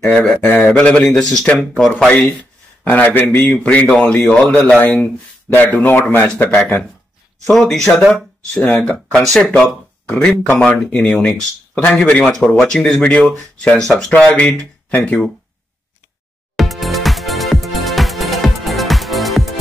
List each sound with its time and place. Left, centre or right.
0.0 s a man's voice: centre
4.0 s a man's voice: centre
8.5 s a man's voice: centre
16.5 s music: centre